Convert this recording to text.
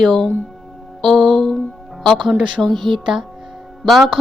ওম ওম অখণ্ড সংহিতা বা।